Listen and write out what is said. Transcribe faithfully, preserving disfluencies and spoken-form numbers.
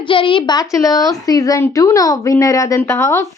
ಭರ್ಜರಿ bachelor season two ನ winner ಆದಂತಹ.